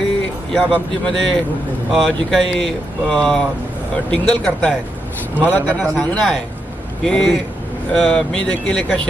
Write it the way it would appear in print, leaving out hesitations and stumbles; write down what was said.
या बाबतीमध्ये जी काही टिंगल करतायत, मला त्यांना सांगणं आहे की मी देखील एका.